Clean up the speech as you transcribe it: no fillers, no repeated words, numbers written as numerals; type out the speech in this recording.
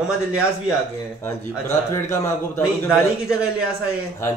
मोहम्मद इलियास भी आ गए हैं। हाँ जी, ब्राथवेट का मैं आपको बता दूं, दानी की जगह इलियास आए हैं। हाँ।